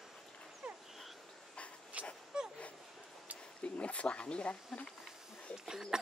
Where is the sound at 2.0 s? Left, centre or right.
Right.